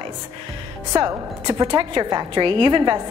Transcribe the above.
So, to protect your factory, you've invested